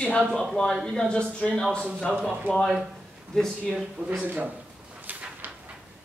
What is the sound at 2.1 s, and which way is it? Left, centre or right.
Speech, right.